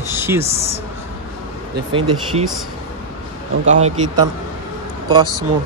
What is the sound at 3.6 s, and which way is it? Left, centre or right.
Speech, centre.